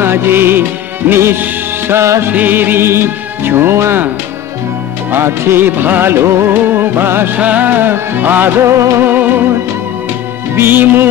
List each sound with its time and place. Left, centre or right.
0.0 s music: right
2.3 s music: right
5.1 s music: right
7.3 s music: right
9.0 s music: right
10.5 s music: right